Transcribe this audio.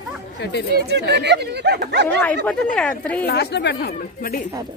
ఏమో అయిపోతుంది కదా 3. లాస్ట్లో పెడతాం అప్పుడు మళ్ళీ.